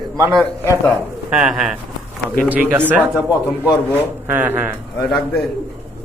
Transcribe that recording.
মানে এটা। হ্যাঁ হ্যাঁ, ওকে, ঠিক আছে। বাচ্চা প্রথম করব। হ্যাঁ হ্যাঁ। ডাক দে।